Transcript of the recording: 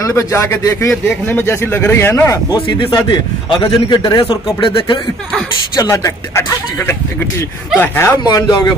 पे जाके देखिए, देखने में जैसी लग रही है ना, वो सीधी सादी। अगर जिनके ड्रेस और कपड़े देखे चलना तो है मान जाओगे।